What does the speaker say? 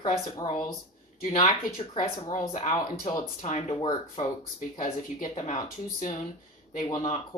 Crescent rolls. Do not get your crescent rolls out until it's time to work, folks, because if you get them out too soon, they will not